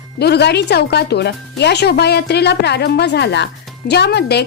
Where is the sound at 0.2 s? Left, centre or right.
Left.